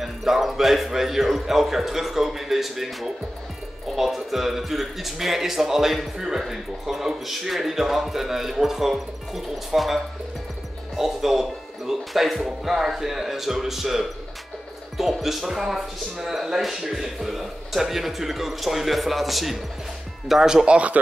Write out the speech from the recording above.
En daarom blijven wij hier ook elk jaar terugkomen in deze winkel. Omdat het natuurlijk iets meer is dan alleen een vuurwerkwinkel. Gewoon ook de sfeer die er hangt en je wordt gewoon goed ontvangen. Altijd wel tijd voor een praatje en zo, dus top. Dus we gaan eventjes een lijstje hier invullen. Ze hebben hier natuurlijk ook, ik zal jullie even laten zien. Daar zo achter.